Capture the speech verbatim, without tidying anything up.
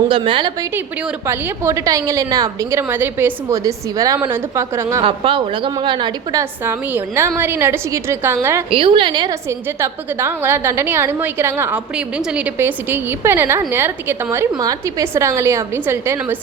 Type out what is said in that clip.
உங்க மேல போயிட்டு இப்படி ஒரு பழிய போட்டுட்டாங்க என்ன அப்படிங்கிற மாதிரி பேசும்போது சிவராமன் வந்து பாக்குறாங்க. அப்பா உலக மகா நடிப்புடா சாமி, என்ன மாதிரி நடிச்சுக்கிட்டு இருக்காங்க, இவ்வளோ நேரம் செஞ்ச தப்புக்கு தான் அவங்கள தண்டனையை அனுபவிக்கிறாங்க அப்படி இப்படின்னு சொல்லிட்டு பேசிட்டு இப்போ என்னன்னா நேரத்துக்கு ஏற்ற மாதிரி மாத்தி பேசுறாங்களே அப்படின்னு சொல்லிட்டு நம்ம.